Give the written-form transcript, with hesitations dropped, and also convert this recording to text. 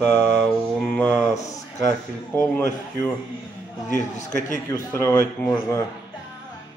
У нас кафель полностью. Здесь дискотеки устраивать можно.